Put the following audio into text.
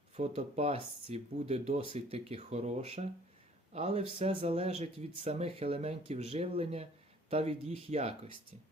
фотопастці буде досить таки хороша, але все залежить від самих елементів живлення та від їх якості.